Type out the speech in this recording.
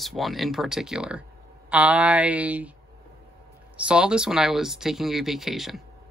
One in particular. I saw this when I was taking a vacation.